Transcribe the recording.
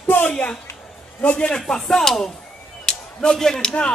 Historia, no tienes pasado, no tienes nada.